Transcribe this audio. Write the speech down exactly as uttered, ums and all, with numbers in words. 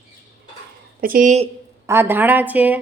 પછી આ ધાણા છે.